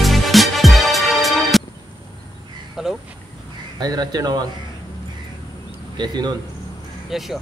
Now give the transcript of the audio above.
Hello. आयज रातचे 9 कॅसिनोन. Yes, sure.